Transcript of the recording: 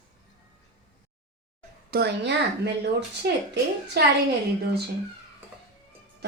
તો અહીંયા મેં લોટ છે તે ચાળીને લીધો છે.